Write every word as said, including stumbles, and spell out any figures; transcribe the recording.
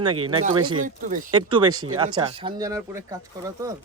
নাকি না একটু বেশি? একটু বেশি। একটু বেশি, আচ্ছা। সানজানার পরে কাজ করা তো।